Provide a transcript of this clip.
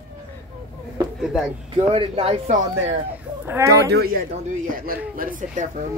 Get that good and nice on there. Don't do it yet. Don't do it yet. Let it sit there for a minute.